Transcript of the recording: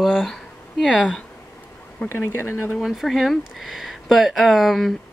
Yeah, we're gonna get another one for him. But,